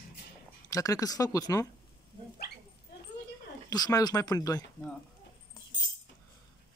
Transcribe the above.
Dar cred că sunt făcuți, nu? Tu și mai pune doi. Nu.